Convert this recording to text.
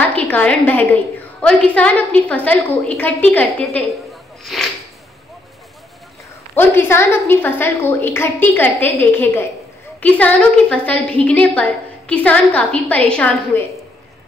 के कारण बह गई और किसान अपनी फसल को इकट्ठी करते थे और किसान अपनी फसल को इकट्ठी करते देखे गए। किसानों की फसल भीगने पर किसान काफी परेशान हुए।